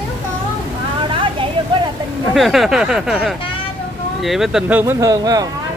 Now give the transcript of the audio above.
Đó vậy rồi có là tình Vậy mới tình thương mến thương phải không?